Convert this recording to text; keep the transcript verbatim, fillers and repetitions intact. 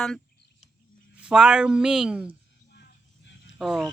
Farming. Oh.